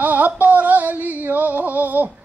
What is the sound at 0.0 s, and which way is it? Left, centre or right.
Music, right.